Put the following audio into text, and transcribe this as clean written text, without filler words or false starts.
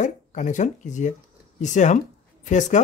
Connection कीजिए। इसे हम फेस का।